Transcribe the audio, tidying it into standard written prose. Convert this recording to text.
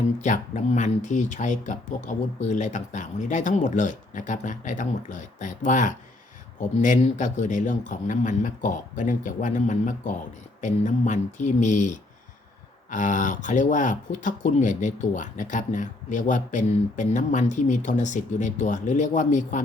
จักรน้ำมันที่ใช้กับพวกอาวุธปืนอะไรต่างๆพวกนี้ได้ทั้งหมดเลยนะครับนะได้ทั้งหมดเลย แต่ว่า ผมเน้นก็คือในเรื่องของน้ำมันมะกอก ก็เนื่องจากว่าน้ำมันมะกอกเนี่ยเป็นน้ำมันที่มี เขาเรียกว่าพุทธคุณอยู่ในตัวนะครับนะเรียกว่าเป็นน้ำมันที่มีโทนสิทธิ์อยู่ในตัว หรือเรียกว่ามีความ